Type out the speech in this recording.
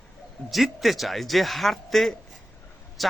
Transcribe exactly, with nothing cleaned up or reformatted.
জিততে চায়, যে হারতে।